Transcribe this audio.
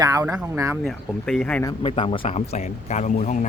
าวนะห้องน้ำเนี่ยผมตีให้นะไม่ต่ำกว่า300,000การประมูลห้องน้ำ